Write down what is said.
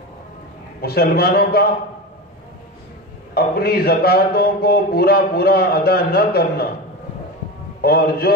मुसलमानों का अपनी ज़कातों को पूरा पूरा अदा न करना और जो।